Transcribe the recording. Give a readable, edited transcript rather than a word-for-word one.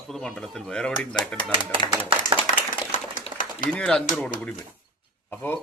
40 മണ്ഡലത്തിൽ വേറെ എവിടെ ഉണ്ടായിട്ടുണ്ടാവില്ല. ഇനിയൊരു 5 റോഡ് കൂടി വരും. അപ്പോൾ